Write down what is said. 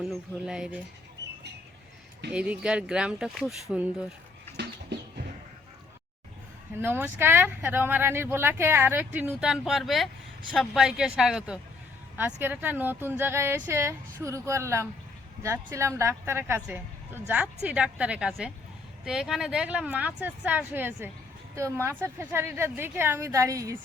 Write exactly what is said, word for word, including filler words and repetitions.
ভোলাই রে, এদিককার গ্রামটা খুব সুন্দর। নমস্কার, রমা রানীর বোলাকে আরও একটি নূতন পর্বে সবাইকে স্বাগত। আজকের একটা নতুন জায়গায় এসে শুরু করলাম। যাচ্ছিলাম ডাক্তারের কাছে, তো যাচ্ছি ডাক্তারের কাছে, তো এখানে দেখলাম মাছের চাষ হয়েছে। তো মাছের ফিশারিটা দেখে আমি দাঁড়িয়ে গেছি।